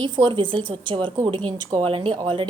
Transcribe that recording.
4 whistles వచ్చే వరకు ఉడికించుకోవాలండి. ఆల్రెడీ.